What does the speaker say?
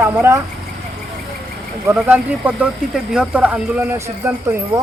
আমরা গণতান্ত্রিক পদ্ধতিতে বৃহত্তর আন্দোলনের সিদ্ধান্ত নিব।